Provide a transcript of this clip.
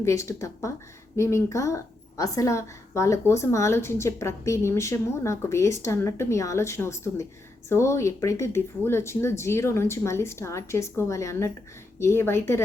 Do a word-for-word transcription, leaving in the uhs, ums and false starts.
Waste తప్ప మేము ఇంకా అసలు వాళ్ళ కోసం ఆలోచించే ప్రతి నిమిషము నాకు వేస్ట్ అన్నట్టు మీ ఆలోచన వస్తుంది. సో ఎప్పుడైతే the fool వచ్చిందో జీరో నుంచి మళ్ళీ స్టార్ట్ చేసుకోవాలి అన్నట్టు ఏవైతే.